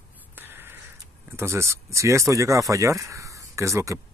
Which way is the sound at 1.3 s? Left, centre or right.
Right.